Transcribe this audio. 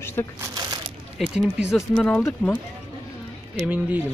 Etinin pizzasından aldık mı? Emin değilim.